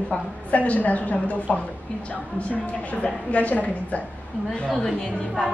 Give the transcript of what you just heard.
放，三个圣诞树上面都放了。给你找，现在应该还在。应该现在肯定在。我们各个年级发。